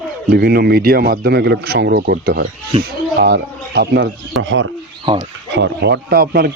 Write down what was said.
বিভিন্ন মিডিয়া মাধ্যমে এগুলো সংগ্রহ করতে হয়। আর আপনার হরটা আপনার।